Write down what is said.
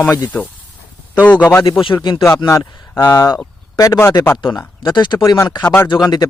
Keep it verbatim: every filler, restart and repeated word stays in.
সময় দিত, তো গবাদি পশুর কিন্তু আপনার পেট ভরাতে পারতো না, যথেষ্ট পরিমাণ খাবার যোগান দিতে।